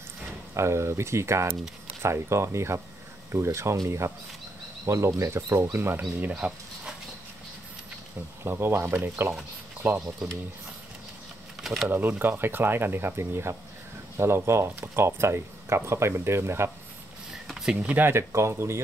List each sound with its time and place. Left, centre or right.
0.6 s speech: right
8.5 s speech: right
11.6 s speech: centre
11.9 s speech: right
17.3 s a sound: centre
18.0 s speech: right